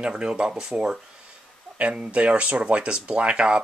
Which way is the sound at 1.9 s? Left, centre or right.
Right.